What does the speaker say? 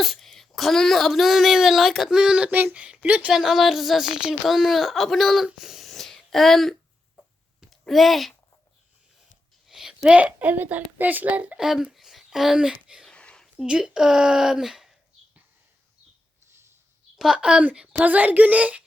Kanalıma abone olmayı ve like atmayı unutmayın. Lütfen Allah rızası için kanalıma abone olun. Ve evet arkadaşlar, pazar günü.